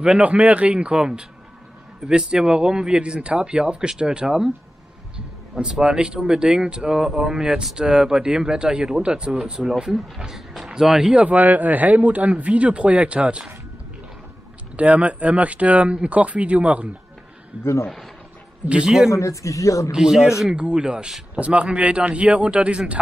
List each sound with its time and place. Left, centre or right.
0.2 s speech: right
10.2 s speech: centre
11.1 s speech: right
14.8 s speech: right
18.7 s speech: centre
19.0 s speech: left
19.9 s speech: centre